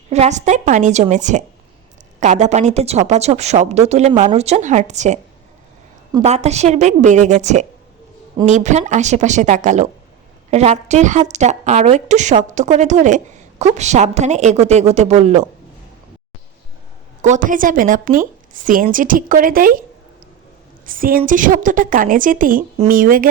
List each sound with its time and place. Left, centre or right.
0.1 s a woman's voice: right
6.2 s a woman's voice: right
17.2 s a woman's voice: right
20.8 s a woman's voice: right